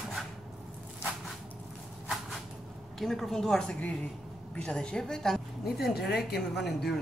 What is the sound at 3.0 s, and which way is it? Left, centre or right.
A woman's voice, centre.